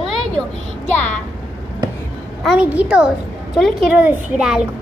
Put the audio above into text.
Ellos. Ya. Amiguitos, yo les quiero decir algo.